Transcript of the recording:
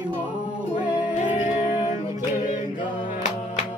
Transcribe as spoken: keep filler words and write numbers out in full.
Wowe mugenga.